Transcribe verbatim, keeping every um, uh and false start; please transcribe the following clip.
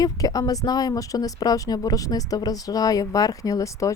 А ми знаємо, що несправжня борошниста вражає верхні листочки.